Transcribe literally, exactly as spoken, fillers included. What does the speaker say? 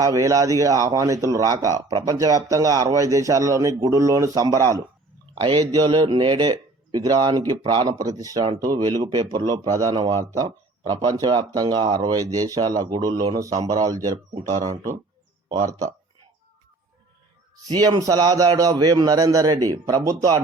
వేలాదిగా ఆహ్వానితులు రాక. ప్రపంచవ్యాప్తంగా అరవై దేశాల్లోని గుడుల్లోని సంబరాలు. అయోధ్యలో నేడే విగ్రహానికి ప్రాణ ప్రతిష్ఠ అంటూ వెలుగు పేపర్లో ప్రధాన వార్త. ప్రపంచవ్యాప్తంగా అరవై దేశాల గుడుల్లోనూ సంబరాలు జరుపుకుంటారంటూ వార్త. సీఎం సలహాదారుడుగా వేం నరేందర్ రెడ్డి. ప్రభుత్వ.